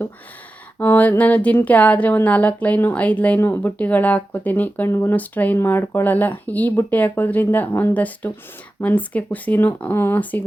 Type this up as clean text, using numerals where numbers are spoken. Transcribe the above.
ನಾನು ದಿನಕ್ಕೆ ಆದರೆ ಒಂದು 4 ಲೈನು 5 ಲೈನು ಬುಟ್ಟಿಗಳು ಹಾಕ್ಕೋತೀನಿ. ಕಣ್ಗೂ ಸ್ಟ್ರೈನ್ ಮಾಡ್ಕೊಳ್ಳಲ್ಲ. ಈ ಬುಟ್ಟಿ ಹಾಕೋದ್ರಿಂದ ಒಂದಷ್ಟು ಮನಸ್ಸಿಗೆ ಖುಷಿನೂ.